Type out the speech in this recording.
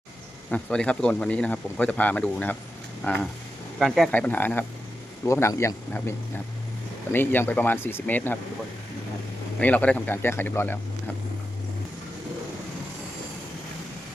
สวัสดีครับทุกคนวันนี้นะครับ ผมก็จะพามาดูนะครับ การแก้ไขปัญหานะครับ รั้วผนังเอียงนะครับนี่นะครับ ตอนนี้เอียงไปประมาณ 40 เมตรนะครับทุกคนนะครับอันนี้เราก็ได้ทำการแก้ไขเรียบร้อยแล้วนะครับ